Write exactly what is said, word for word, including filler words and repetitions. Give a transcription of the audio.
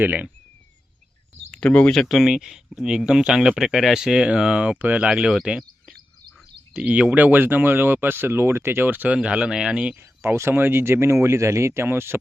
आहे. तर बघू शकतो मी, एकदम चांगल्या प्रकारे असे फळं लागले होते. एवढ्या वजनामुळे जवळपास लोड त्याच्यावर सहन झाला नाही आणि पावसामुळे जी जमीन ओली झाली त्यामुळे.